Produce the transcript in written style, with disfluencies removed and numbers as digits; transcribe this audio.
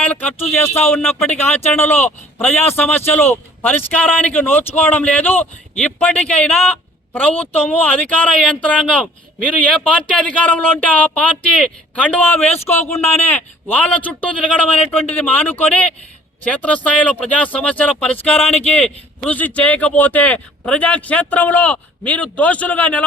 ఖర్చు చేస్తూ ఉన్నప్పటికీ ఆచరణలో ప్రజా సమస్యలు పరిష్కారానికి నోచుకోవడం లేదు. ఇప్పటికైనా ప్రభుత్వము, అధికార యంత్రాంగం, మీరు ఏ పార్టీ అధికారంలో ఉంటే ఆ పార్టీ కండువా వేసుకోకుండానే వాళ్ళ చుట్టూ తిరగడం అనేటువంటిది మానుకొని క్షేత్రస్థాయిలో ప్రజా సమస్యల పరిష్కారానికి కృషి చేయకపోతే ప్రజాక్షేత్రంలో మీరు దోషులుగా.